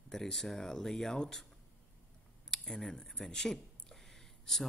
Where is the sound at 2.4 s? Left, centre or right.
Centre.